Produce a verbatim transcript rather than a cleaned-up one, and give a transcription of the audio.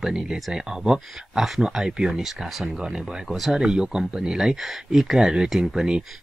कम्पनीले चाहिँ अब आफ्नो आइपिओ निष्कासन गर्ने भएको छ र यो कम्पनीलाई इक्रा रेटिङ पनि।